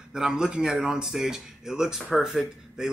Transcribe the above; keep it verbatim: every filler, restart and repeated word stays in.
that I'm looking at it on stage. It looks perfect. They